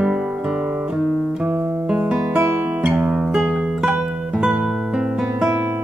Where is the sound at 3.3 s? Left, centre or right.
Centre.